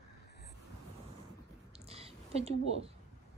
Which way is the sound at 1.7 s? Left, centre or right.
Centre.